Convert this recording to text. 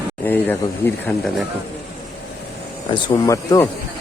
এই দেখো ভিড়খানটা দেখো, আর সোমবার তো।